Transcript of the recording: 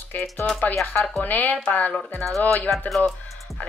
Que esto es para viajar con él, para el ordenador, llevártelo al